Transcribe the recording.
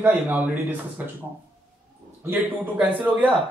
ये मैं already discuss कर चुका हूं। ये 2 2 कैंसिल हो गया।